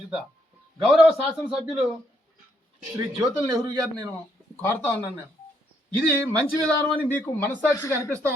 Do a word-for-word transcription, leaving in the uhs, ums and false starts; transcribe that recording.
గౌరవ శాసనసభ్యులు శ్రీ జ్యోతుల నెహ్రూ గారిని నేను కోరుతా ఉన్నాను. నేను ఇది మంచి విధానం అని మీకు మనస్సాక్షిగా అనిపిస్తా.